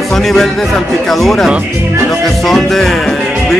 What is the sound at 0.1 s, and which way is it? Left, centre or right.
Speech, centre.